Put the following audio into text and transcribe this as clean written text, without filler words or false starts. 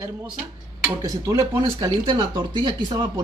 Hermosa, porque si tú le pones caliente en la tortilla, aquí estaba.